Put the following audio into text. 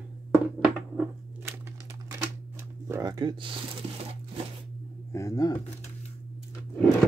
Brackets and that.